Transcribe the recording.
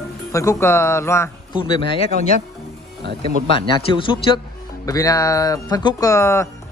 Phân khúc loa full V12S các bác nhé. Đấy, một bản nhạc chiêu súp trước, bởi vì là phân khúc.